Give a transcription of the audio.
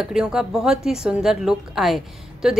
लकड़ियों का बहुत ही सुंदर लुक आए। तो।